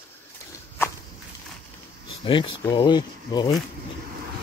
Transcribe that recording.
Snakes, go away, go away.